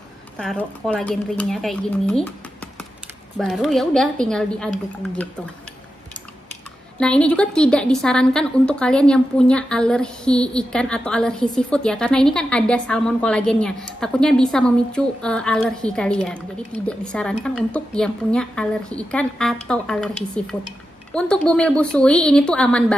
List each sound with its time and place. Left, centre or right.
0.4 s a woman's voice: centre
7.0 s a woman's voice: centre